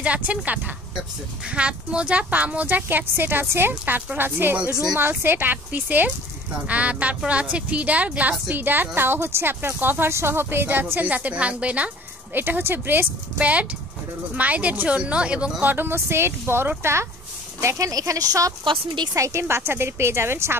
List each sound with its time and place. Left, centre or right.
0.0 s speech: centre
1.4 s a woman's voice: centre
15.6 s speech: right
18.6 s speech: right
19.1 s speech: right